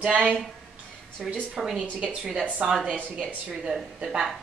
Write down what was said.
Day. So we just probably need to get through that side there to get through the back.